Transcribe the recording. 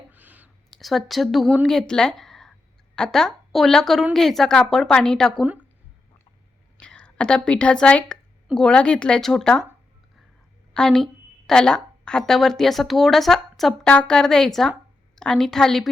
स्वच्छ धुवून घेतला आहे. आता ओला करून घ्यायचा कापड पाणी टाकून. आता पिठाचा एक गोळा घेतला आहे छोटा आणि त्याला हातावरती असा थोडासा चपटा आकार द्यायचा आणि थालीपीठ.